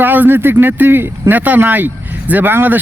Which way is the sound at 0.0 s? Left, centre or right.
Right.